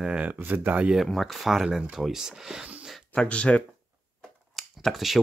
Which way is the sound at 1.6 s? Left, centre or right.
Centre.